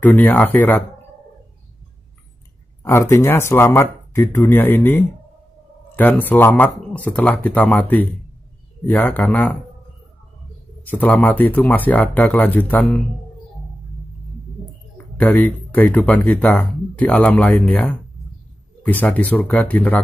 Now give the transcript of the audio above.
dunia akhirat. Artinya selamat di dunia ini dan selamat setelah kita mati. Ya, karena setelah mati itu masih ada kelanjutan dari kehidupan kita di alam lain ya. Bisa di surga, di neraka.